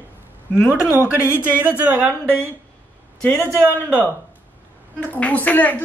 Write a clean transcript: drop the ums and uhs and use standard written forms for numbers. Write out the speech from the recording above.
ഇങ്ങോട്ട് നോക്കടി, ഈ ചെയ്തച്ചതാ കാണണ്ടേ? ചെയ്തച്ച കാണുന്നുണ്ടോ? കൂസല.